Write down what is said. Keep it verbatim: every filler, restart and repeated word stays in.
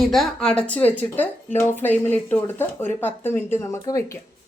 ഇത് അടച്ചു വെച്ചിട്ട് ലോ ഫ്ലെയിമിൽ ഇട്ട് കൊടുത്ത് ഒരു പത്ത് മിനിറ്റ് നമുക്ക് വെക്കാം.